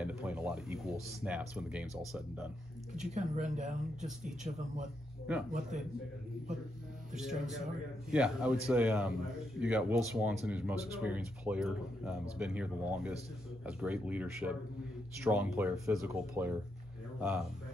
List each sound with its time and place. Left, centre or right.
0.0 s speech: centre
3.2 s speech: right
4.0 s speech: centre
5.5 s speech: right
7.2 s a man's voice: centre